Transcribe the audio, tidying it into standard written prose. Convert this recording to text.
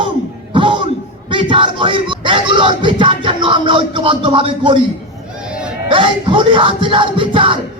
খুন, বিচার বহির্ভূত, এগুলোর বিচার যেন আমরা ঐক্যবদ্ধভাবে করি। এই খুনি হাসিনার বিচার।